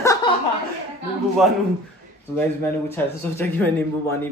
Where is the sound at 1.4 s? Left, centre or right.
Centre.